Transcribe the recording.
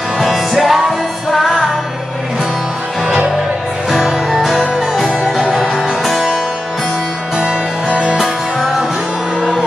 Satisfy me.